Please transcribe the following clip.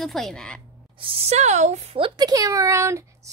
The playmat. So, flip the camera around.